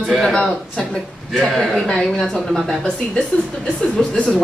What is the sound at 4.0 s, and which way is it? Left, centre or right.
Speech, centre.